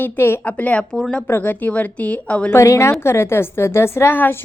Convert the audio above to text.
ते आपल्या पूर्ण प्रगतीवरती परिणाम करत असतं. दसरा हा.